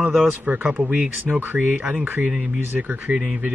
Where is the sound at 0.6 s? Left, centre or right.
Right.